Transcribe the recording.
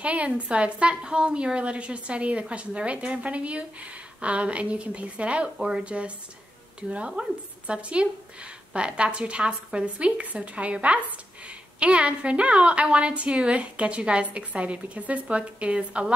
Okay, and so I've sent home your literature study. The questions are right there in front of you, and you can paste it out or just do it all at once. It's up to you. But that's your task for this week, so try your best. And for now, I wanted to get you guys excited because this book is a lot.